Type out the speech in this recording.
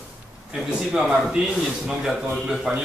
En principio a Martín y en su nombre a todo el club español.